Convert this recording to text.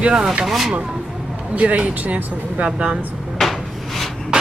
Birana, tamam mı? Bira içine sokup bardağını sokuyor.